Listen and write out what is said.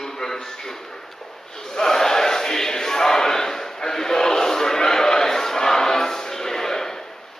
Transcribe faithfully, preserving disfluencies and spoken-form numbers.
Children's children. To such as keep his covenant, and to those who remember his commandments to do them.